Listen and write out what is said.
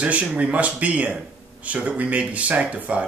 Position we must be in so that we may be sanctified.